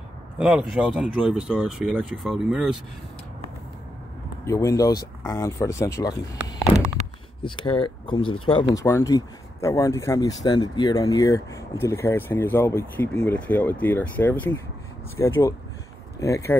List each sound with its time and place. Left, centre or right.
0.4 s speech: centre
4.5 s speech: centre
7.4 s speech: left